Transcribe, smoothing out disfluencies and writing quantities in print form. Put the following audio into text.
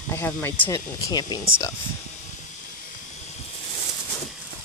I have my tent and camping stuff.